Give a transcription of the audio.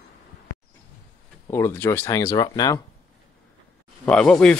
All of the joist hangers are up now. Right, what we've